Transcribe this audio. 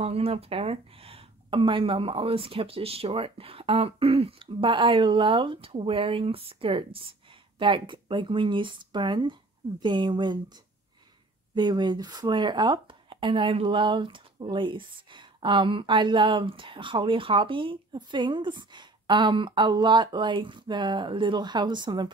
Long enough hair. My mom always kept it short. But I loved wearing skirts that, like, when you spun, they would flare up, and I loved lace. I loved Holly Hobbie things. A lot like the Little House on the